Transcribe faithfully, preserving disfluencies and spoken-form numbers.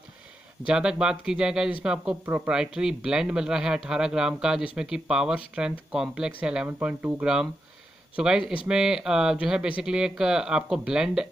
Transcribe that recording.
जहाँ तक बात की जाएगा, जिसमें आपको प्रोप्राइटरी ब्लेंड मिल रहा है अठारह ग्राम का, जिसमें कि power strength complex है eleven point two gram. So guys, इसमें जो है बेसिकली एक आपको ब्लेंड।